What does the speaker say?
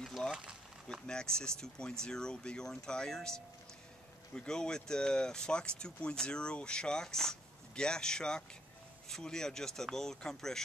Beadlock with Maxxis 2.0 Bighorn tires. We go with the Fox 2.0 shocks, gas shock, fully adjustable compression.